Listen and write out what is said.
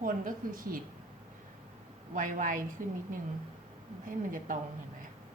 คนก็คือขีด ไวๆขึ้นนิดนึง ให้มันจะตรงเห็นไหม